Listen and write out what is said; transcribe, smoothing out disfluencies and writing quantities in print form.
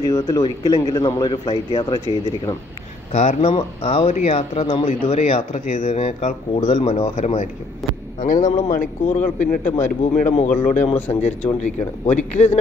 ജീവിതത്തിൽ ഒരിക്കലെങ്കിലും നമ്മളൊരു ഫ്ലൈറ്റ് യാത്ര ചെയ്തിരിക്കണം. കാരണം ആ ഒരു യാത്ര നമ്മൾ ഇതുവരെ യാത്ര ചെയ്തതിനേക്കാൾ കൂടുതൽ മനോഹരമായിരിക്കും. അങ്ങനെ നമ്മൾ മണിക്കൂറുകൾ പിന്നിട്ട് മരുഭൂമിയുടെ മുകളിലൂടെ നമ്മൾ സഞ്ചരിച്ചുകൊണ്ടിരിക്കുകയാണ്. ഒരിക്കലും ഇതിനെ